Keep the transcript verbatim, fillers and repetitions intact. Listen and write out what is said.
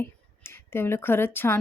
त्यामुळे खरंच छान.